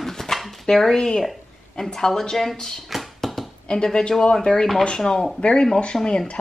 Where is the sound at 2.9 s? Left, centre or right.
Centre.